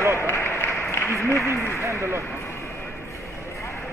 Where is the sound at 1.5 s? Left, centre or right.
Left.